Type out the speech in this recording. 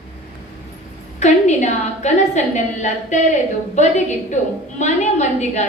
ಕಣ್ಣಿನ ಕನಸನ್ನೆಲ್ಲ ತೆರೆದು ಬದಿಗಿಟ್ಟು ಮನೆ ಮಂದಿಗಾಗಿ.